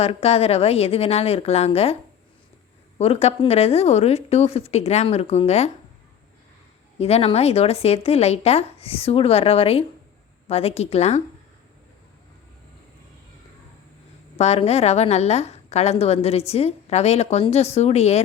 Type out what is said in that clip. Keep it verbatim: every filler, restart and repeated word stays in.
வறுக்காத ரவை எது வேணாலும் இருக்கலாங்க. ஒரு கப்புங்கிறது ஒரு two fifty gram இருக்குங்க. இதை நம்ம இதோட சேர்த்து லைட்டாக சூடு வர்ற வரையும் வதக்கிக்கலாம். பாருங்கள், ரவை நல்லா கலந்து வந்துருச்சு. ரவையில் கொஞ்சம் சூடு ஏற.